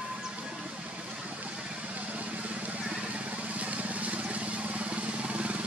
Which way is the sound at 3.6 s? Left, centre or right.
Right.